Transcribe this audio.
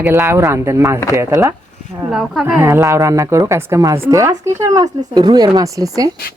আগে লাউ রান্ধেন মাছ দিয়ে, তাহলে লাউ খাবে? হ্যাঁ, লাউ রান্না করুক আজকে মাছ দিয়ে। মাছ কিসের মাছ লিছে? রুইয়ের মাছ লিছি।